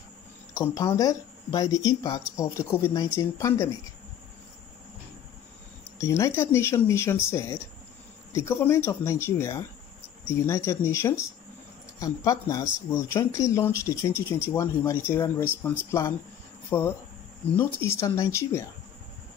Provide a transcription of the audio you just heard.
Compounded by the impact of the COVID-19 pandemic. The United Nations mission said the government of Nigeria, the United Nations, and partners will jointly launch the 2021 Humanitarian Response Plan for northeastern Nigeria.